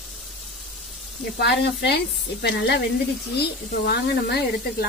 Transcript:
இங்க பாருங்க ஃப்ரெண்ட்ஸ், இப்போ நல்லா வெந்துடுச்சு. இப்போ வாங்க நம்ம எடுத்துக்கலாம்.